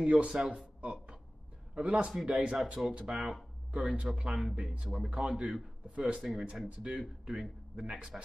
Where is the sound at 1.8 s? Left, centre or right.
Right.